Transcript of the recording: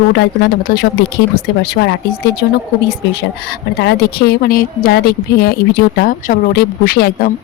Road আলপনা তোমরা তো সব দেখেই বুঝতে পারছো। আর আর্টিস্টদের জন্য খুবই স্পেশাল, মানে তারা দেখে, মানে যারা দেখবে এই ভিডিওটা সব রোডে বসে একদম।